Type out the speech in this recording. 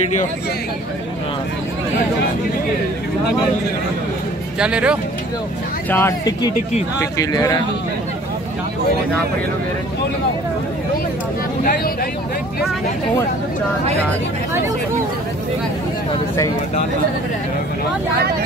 Video. हाँ, क्या ले रहे हो? चाट, टिक्की टिक्की टिक्की ले रहे हैं। यहाँ पर ये लोग ले रहे हैं। चार। सही है।